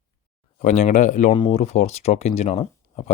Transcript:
അപ്പോൾ ഞങ്ങളുടെ loan മൂവർ 4 stroke എഞ്ചിനാണ്. അപ്പോൾ